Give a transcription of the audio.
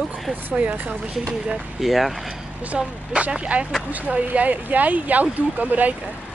Ook gekocht van je geld wat je verdiend hebt. Ja. Dus dan besef je eigenlijk hoe snel jij jouw doel kan bereiken.